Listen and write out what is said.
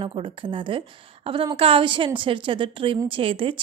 കൊടുക്കുന്നത്. അപ്പോൾ നമുക്ക് ആവശ്യമനുസരിച്ച് അത് ട്രിം ചെയ്ത്.